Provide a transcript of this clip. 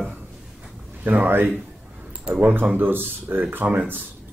I welcome those comments.